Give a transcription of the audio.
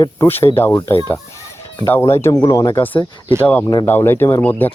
2 সেই ডাউলটা, এটা ডাউল আইটেমগুলো অনেক আছে। এটাও আপনার ডাউল আইটেমের মধ্যে।